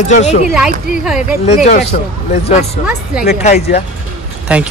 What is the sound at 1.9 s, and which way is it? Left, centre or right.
Speech, left.